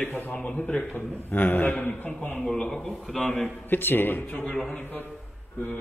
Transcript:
가서 한번 해드렸거든요. 네. 바닥은 컴컴한 걸로 하고 그 다음에 그치. 쪽으로 하니까 그.